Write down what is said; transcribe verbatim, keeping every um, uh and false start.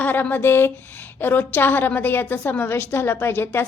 आहारामध्ये, रोजच्या आहारामध्ये याचा समावेश झाला पाहिजे. त्या.